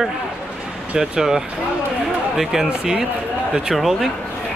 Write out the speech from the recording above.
That they can see it that you're holding.